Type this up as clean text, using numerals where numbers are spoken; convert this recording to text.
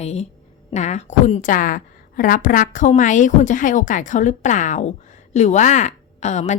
นะคุณจะรับรักเขาไหม คุณจะให้โอกาสเขาหรือเปล่า หรือว่ามัน